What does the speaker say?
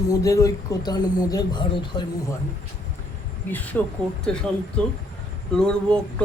মোদের ঐক্যতান, মোদের ভারত হয় মহান। বিশ্ব করতে শান্ত, লড়ব।